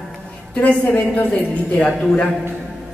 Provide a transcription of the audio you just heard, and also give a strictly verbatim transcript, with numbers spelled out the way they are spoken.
Tres eventos de literatura.